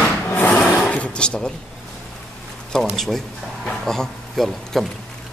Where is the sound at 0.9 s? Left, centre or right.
Centre.